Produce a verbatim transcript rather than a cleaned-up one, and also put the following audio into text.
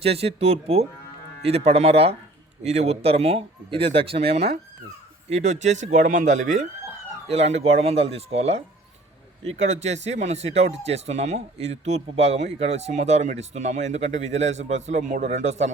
వచ్చేసి తూర్పు, ఇది పడమర, ఇది ఉత్తరము, ఇది దక్షిణం. ఏమన్నా ఇటు వచ్చేసి గోడమందాలు ఇవి. ఇలాంటి గోడమందాలు తీసుకోవాలా. ఇక్కడ వచ్చేసి మనం సిట్అవుట్ ఇచ్చేస్తున్నాము. ఇది తూర్పు భాగము. ఇక్కడ సింహద్వారం ఇటు ఇస్తున్నాము, ఎందుకంటే విధిలేసిన పరిస్థితిలో మూడు రెండో స్థానం.